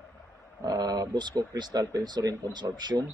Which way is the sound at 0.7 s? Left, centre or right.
Right.